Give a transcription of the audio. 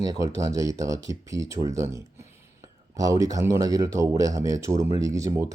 걸터 앉아 있다가 깊이 졸더니 바울이 강론하기를 더 오래 하매 졸음을 이기지 못하여.